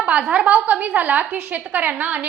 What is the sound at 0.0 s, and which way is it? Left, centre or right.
A woman's voice, right.